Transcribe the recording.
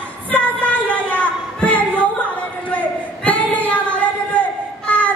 စစရရဘယ်လုံးပါပဲတွေ့တွေ့ဘယ်နေရာမှာပဲတွေ့တွေ့အာ။